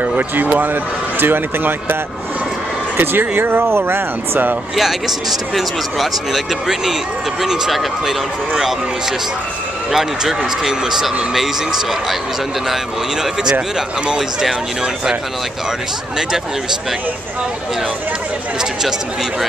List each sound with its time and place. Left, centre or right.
1.2 s speech: right
3.0 s speech: right
4.7 s speech: centre
9.8 s speech: centre
13.2 s speech: centre